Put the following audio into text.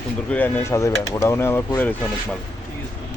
সুন্দর করে এনে সাজাইবা, গোডাউনে আমার পড়ে রয়েছে অনেক মাল।